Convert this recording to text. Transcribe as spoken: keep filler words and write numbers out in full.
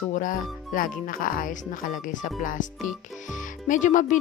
Basura, laging nakaayos, nakalagay sa plastic. Medyo mabilis.